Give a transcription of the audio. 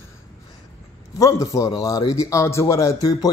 From the Florida Lottery, the odds are 1 out of 3.